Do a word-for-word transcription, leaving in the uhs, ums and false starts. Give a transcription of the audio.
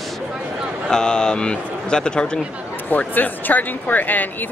Um, is that the charging port? This is charging port and Ethernet.